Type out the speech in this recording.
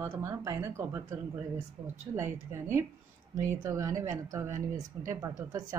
తర్వాత మనం పైన కొబ్బరి తురుము కూడా వేసుకోవచ్చు. లైట్ కానీ నెయ్యితో కానీ వెన్నతో కానీ వేసుకుంటే బటర్తో.